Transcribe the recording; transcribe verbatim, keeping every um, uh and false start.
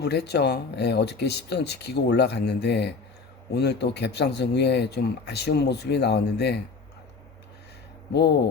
했죠. 예, 어저께 십 선 지키고 올라갔는데 오늘 또 갭상승 후에 좀 아쉬운 모습이 나왔는데 뭐.